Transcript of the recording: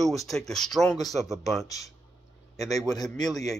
Do is take the strongest of the bunch and they would humiliate.